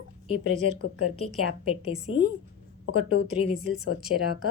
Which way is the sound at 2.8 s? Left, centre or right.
Left.